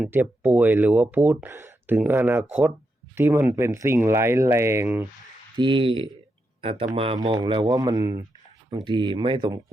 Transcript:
เจ็บป่วยหรือว่าพูดถึงอนาคตที่มันเป็นสิ่งร้ายแรงที่ อาตมามองแล้วว่ามันบางทีไม่สม